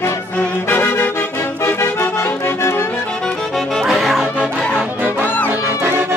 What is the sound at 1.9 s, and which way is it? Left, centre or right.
Music, left.